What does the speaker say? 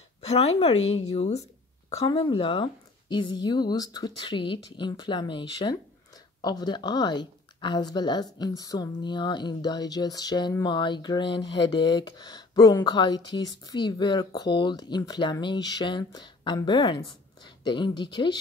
Primary use, Chamomilla is used to treat inflammation of the eye, as well as insomnia, indigestion, migraine, headache, bronchitis, fever, cold, inflammation, and burns. The indication.